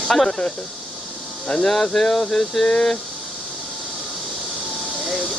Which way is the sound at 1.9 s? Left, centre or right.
Centre.